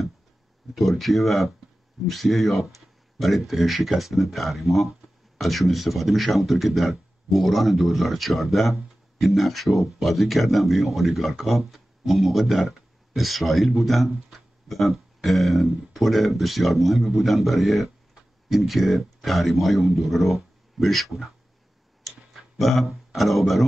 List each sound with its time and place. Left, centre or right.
0.7 s speech: centre
22.6 s speech: centre